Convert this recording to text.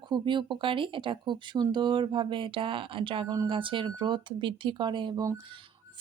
খুবই উপকারী। এটা খুব সুন্দরভাবে এটা ড্রাগন গাছের গ্রোথ বৃদ্ধি করে এবং।